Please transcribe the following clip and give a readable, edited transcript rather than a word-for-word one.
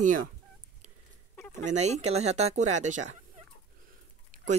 Ó. Tá vendo aí? Que ela já tá curada já.